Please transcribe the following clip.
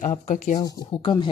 आपका क्या हुक्म है?